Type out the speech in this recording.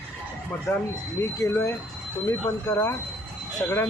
मतदान मी केलो आहे, तुम्ही पण करा सगळ्यांना.